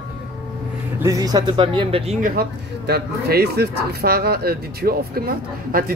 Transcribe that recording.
Lizzie, ich hatte bei mir in Berlin gehabt, da hat ein Facelift-Fahrer die Tür aufgemacht, hat die